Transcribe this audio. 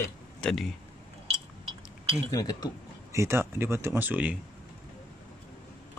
Tak ada. Kena ketuk. Eh tak, dia patut masuk je.